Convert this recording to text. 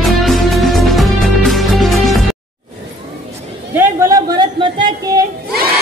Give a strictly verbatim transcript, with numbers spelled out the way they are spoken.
जय बोलो भारत माता के।